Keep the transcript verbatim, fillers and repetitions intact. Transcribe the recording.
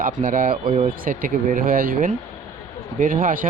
আপনারা ওই ওয়েবসাইট থেকে বের হয়ে আসবেন। বের হয়ে আসার।